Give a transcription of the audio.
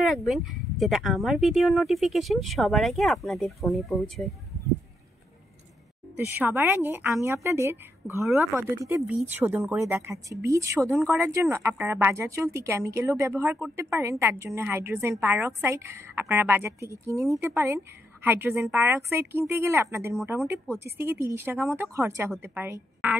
রাখবেন, যাতে আমার ভিডিও নোটিফিকেশন সবার আগে আপনাদের ফোনে পৌঁছয়। তো সবার আগে আমি আপনাদের ঘরোয়া পদ্ধতিতে বীজ শোধন করে দেখাচ্ছি। বীজ শোধন করার জন্য আপনারা বাজার চলতি কেমিক্যালও ব্যবহার করতে পারেন। তার জন্য হাইড্রোজেন পারঅক্সাইড আপনারা বাজার থেকে কিনে নিতে পারেন। হাইড্রোজেন পারঅক্সাইড কিনতে গেলে আপনাদের মোটামুটি 25 থেকে 30 টাকা মতো খরচা হতে পারে। আর